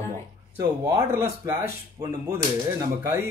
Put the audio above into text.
so வாட்டர்லாம் splash பண்ணும்போது நம்ம கை